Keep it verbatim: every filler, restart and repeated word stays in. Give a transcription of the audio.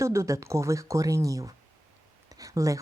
Додаткових коренів. Легко.